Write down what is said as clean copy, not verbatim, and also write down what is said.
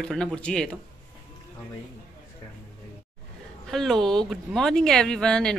थोड़ी ना भुर्जी है तो। हाँ भाई। Hello, good morning everyone and